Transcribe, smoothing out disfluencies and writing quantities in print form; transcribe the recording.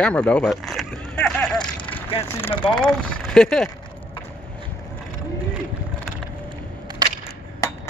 Camera though, but can't see my balls.